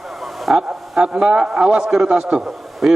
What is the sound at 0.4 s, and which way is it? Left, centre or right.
Speech, centre.